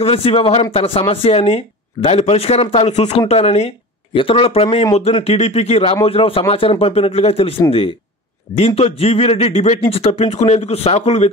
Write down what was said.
మార్గదర్శి వ్యవహారం తన సమస్య అని, దాని పరిష్కారం తాను చూసుకుంటానని ఇతరుల ప్రమేయం వద్దని టీడీపీకి రామోజీరావు సమాచారం పంపినట్లుగా తెలిసింది. దీంతో జీవీ రెడ్డి డిబేట్ నుంచి తప్పించుకునేందుకు సాకులు.